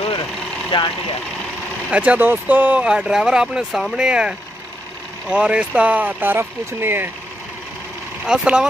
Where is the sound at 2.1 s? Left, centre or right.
Right.